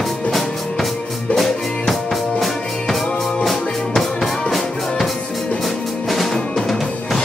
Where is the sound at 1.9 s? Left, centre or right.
Centre.